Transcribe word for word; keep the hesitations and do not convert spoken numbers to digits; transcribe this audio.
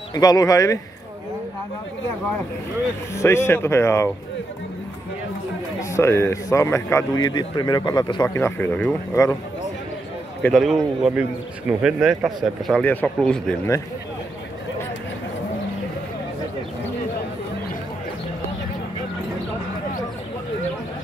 Igualou já ele? seiscentos real. Isso aí, só mercadoria de primeira qualidade, pessoal, aqui na feira, viu? Agora, porque dali o amigo que não vende, né? Tá certo, pessoal, ali é só pro uso dele, né?